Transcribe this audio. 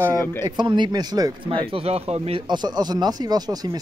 Ik vond hem niet mislukt, maar het was wel gewoon... Als het nasi was, was hij mislukt.